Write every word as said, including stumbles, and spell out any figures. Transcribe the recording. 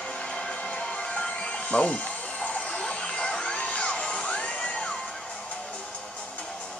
Boom.